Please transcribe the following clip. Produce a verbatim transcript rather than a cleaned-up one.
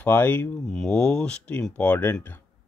Five most important.